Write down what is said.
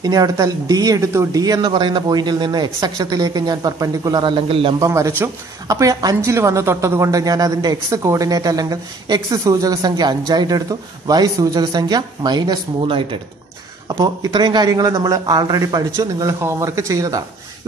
ഇനി അടുത്ത ഡി എടുത്തു. ഡി എന്ന് പറയുന്ന പോയിന്റിൽ നിന്ന് എക്സ് അക്ഷത്തിലേക്ക് ഞാൻ പെർപെൻഡിക്കുലർ അല്ലെങ്കിൽ ലംബം വരച്ചു. അപ്പോൾ 5-ൽ വന്ന് തൊട്ടത് കൊണ്ട് ഞാൻ അതിന്റെ എക്സ് കോർഡിനേറ്റ് അല്ലെങ്കിൽ എക്സ് സൂചക സംഖ്യ 5 ആയിട്ട് എടുത്തു, വൈ സൂചക സംഖ്യ -3 ആയിട്ട് എടുത്തു. അപ്പോൾ ഇത്രയും കാര്യങ്ങൾ നമ്മൾ ആൾറെഡി പഠിച്ചു, നിങ്ങൾ ഹോംവർക്ക് ചെയ്തതാണ്.